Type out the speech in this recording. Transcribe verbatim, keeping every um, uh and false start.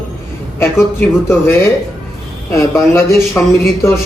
একত্রীভূত হয়ে বাংলাদেশ সম্মিলিত।